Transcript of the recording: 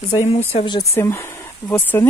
Займуся вже цим восени.